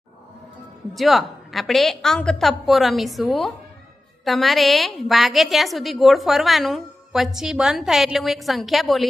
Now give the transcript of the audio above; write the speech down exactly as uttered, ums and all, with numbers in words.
જો, આપણે અંક થપ્પો રમીશું. તમારે વાગે ત્યાં સુધી ગોળ ફરવાનું, પછી બંધ થાય એટલે હું એક સંખ્યા બોલીશ.